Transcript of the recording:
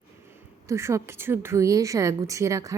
তো সব কিছু ধুয়ে গুছিয়ে রাখার।